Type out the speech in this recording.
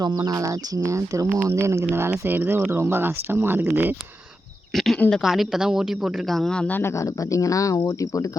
ரொம்ப நாள் ஆச்சுங்க. திரும்ப வந்து எனக்கு இந்த வேலை செய்கிறது ஒரு ரொம்ப கஷ்டமாக இருக்குது. இந்த காடு இப்போ தான் ஓட்டி போட்டிருக்காங்க. அந்தாண்ட காடு பார்த்திங்கன்னா ஓட்டி போட்டு.